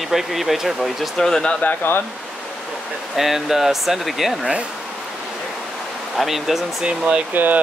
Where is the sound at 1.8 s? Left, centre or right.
Left.